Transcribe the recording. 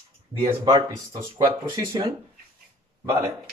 10 burpees to squat position, ¿vale?